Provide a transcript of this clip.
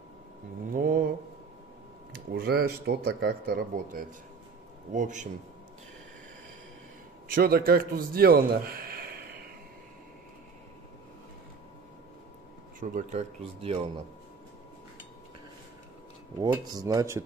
Но уже что-то как-то работает. В общем, что-то как тут сделано. Что-то как тут сделано. Вот, значит,